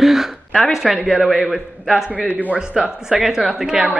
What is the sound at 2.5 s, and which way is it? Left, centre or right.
Speech, centre.